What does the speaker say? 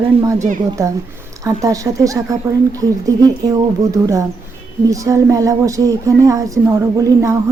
মা জগতা। আর তার সাথে শাখা পড়েন ক্ষীরদিঘির এও বধূরা। বিশাল মেলা বসে এখানে। আজ নরবলি না।